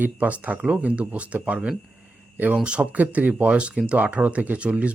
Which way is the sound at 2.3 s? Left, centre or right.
Right.